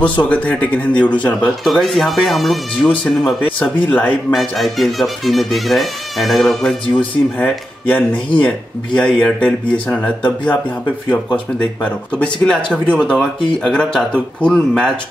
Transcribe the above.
बहुत स्वागत है take in Hindi YouTube channel पर। तो गाइस यहाँ पे हम लोग जियो सिनेमा पे सभी live match IPL का फ्री में देख रहे हैं। एंड अगर आपका जियो सिम है या नहीं है, VI, Airtel, BSNL है, तब भी आप यहाँ पे free of cost में देख पा रहे हो। तो बेसिकली आज का वीडियो बताऊंगा कि अगर आप चाहते हो फुल मैच